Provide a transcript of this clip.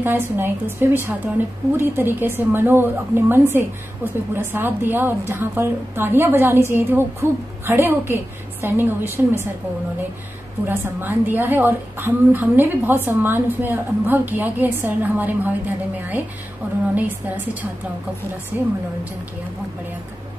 सुनाई तो उस पर भी छात्राओं ने पूरी तरीके से अपने मन से उस पर पूरा साथ दिया और जहां पर तालियां बजानी चाहिए थी वो खूब खड़े होके स्टैंडिंग ओवेशन में सर को उन्होंने पूरा सम्मान दिया है। और हमने भी बहुत सम्मान उसमें अनुभव किया कि सर हमारे महाविद्यालय में आए और उन्होंने इस तरह से छात्राओं का पूरा से मनोरंजन किया। बहुत बढ़िया।